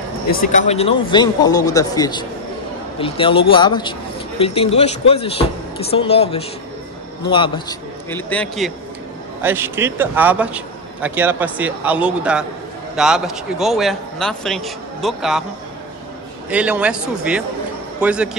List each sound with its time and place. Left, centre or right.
0.3 s a man's voice: left; by 15.4 s centre
16.4 s a man's voice: centre